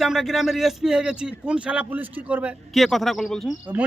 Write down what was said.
আমরা গ্রামের এসপি হয়ে গেছি, কোন শালা পুলিশ কি করবে? কে কথাটা বলছে?